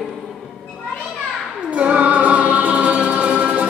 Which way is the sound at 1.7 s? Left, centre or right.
Right.